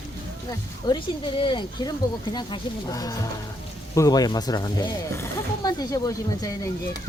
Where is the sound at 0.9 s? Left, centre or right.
Centre.